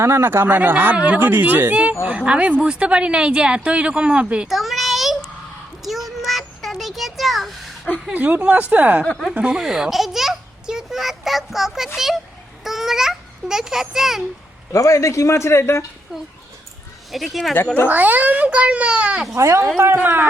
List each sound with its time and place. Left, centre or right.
0.0 s a child's voice: right; by 4.4 s centre
4.4 s child singing: centre
5.8 s a sound: centre
8.1 s a child's voice: right
9.3 s a sound: centre
11.9 s speech: centre
12.6 s babbling: centre
14.7 s a man's voice: left
16.1 s speech: centre
17.8 s a child's voice: right
19.3 s speech: right